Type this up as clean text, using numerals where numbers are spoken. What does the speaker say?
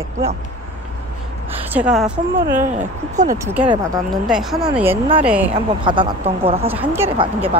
됐고요. 제가 선물을 쿠폰을 두 개를 받았는데 하나는 옛날에 한번 받아놨던 거라 사실 한 개를 받은 게.